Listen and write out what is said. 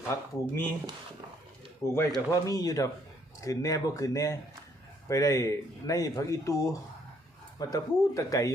ผักปลูกมี ปลูกไว้ก็พอมีอยู่ดอกขึ้นแน่บ่ขึ้นแน่ ไปได้ในผักอีตู มาตะพูตะไก่